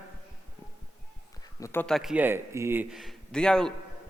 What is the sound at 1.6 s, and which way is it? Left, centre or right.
A man's voice, centre.